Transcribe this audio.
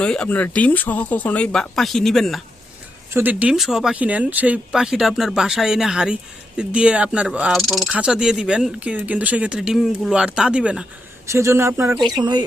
আপনারা ডিম সহ কখনোই পাখি নেবেন না। যদি ডিম সহ পাখি নেন, সেই পাখিটা আপনার বাসায় এনে হাঁড়ি দিয়ে আপনার খাঁচা দিয়ে দিবেন, কিন্তু সেক্ষেত্রে ডিমগুলো আর তা দিবে না। সেজন্য আপনারা কখনোই